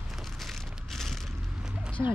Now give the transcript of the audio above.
这。